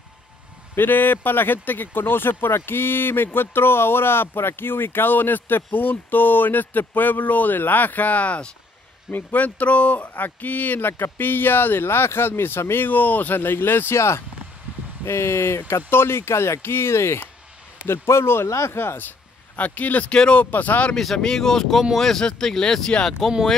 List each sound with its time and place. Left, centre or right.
0.7 s speech: left
12.8 s speech: left
13.9 s speech: left
18.8 s speech: left
20.5 s speech: left
20.9 s speech: centre